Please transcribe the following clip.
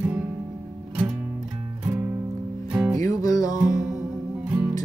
You belong.